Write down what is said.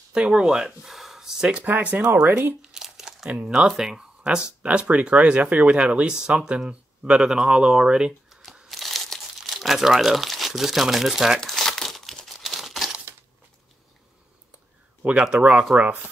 I think we're, what, 6 packs in already? And nothing. That's pretty crazy. I figured we'd have at least something better than a holo already. That's all right, though, because it's coming in this pack. We got the Rockruff.